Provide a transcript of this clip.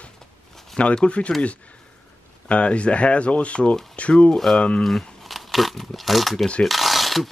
Now the cool feature is it has also two, I hope you can see it, two